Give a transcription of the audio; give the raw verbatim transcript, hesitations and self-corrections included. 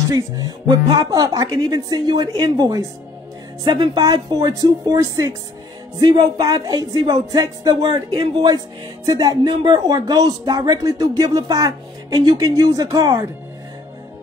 Ministries would pop up. I can even send you an invoice. seven five four, two four six, zero five eight zero. Text the word invoice to that number or goes directly through Givelify, and you can use a card.